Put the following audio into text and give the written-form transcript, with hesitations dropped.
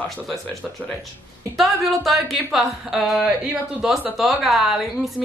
Svašta, to je sve što ću reći. I to je bilo to, ekipa, ima tu dosta toga, ali mislim.